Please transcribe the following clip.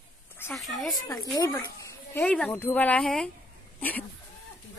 মধুবালাহে।